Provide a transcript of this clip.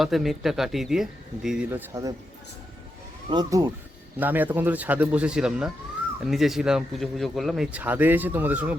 মেঘটা কাটিয়ে দিয়ে দিয়ে দিল ছাদে রোদ্দুর। না, আমি এতক্ষণ ধরে ছাদে বসেছিলাম না, নিচে ছিলাম, পুজো ফুজো করলাম। এই ছাদে এসে তোমাদের সঙ্গে।